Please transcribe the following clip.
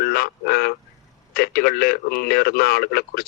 തെറ്റുകളിൽ മുന്നേറുന്ന ആളുകളെ കുറിച്ച്.